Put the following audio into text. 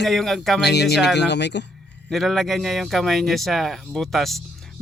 Niya yung kamay niya sa ano. Nanginginig yung kamay ko. Nilalagay niya yung kamay niya sa butas.